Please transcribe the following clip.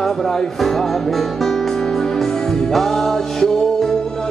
Avrai fame, ti lascio una.